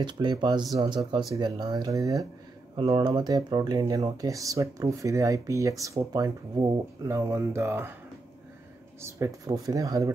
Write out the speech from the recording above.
Play, pause, answer calls ಇದೆಲ್ಲ ಇದರಲ್ಲಿದೆ, ನೋಡೋಣ. ಮತ್ತು proudly Indian, okay. Sweat proof ಇದೆ, IPX 4.0 ನಾವು ಒಂದು ಸ್ವೆಟ್ ಪ್ರೂಫ್ ಇದೆ. ಅದು.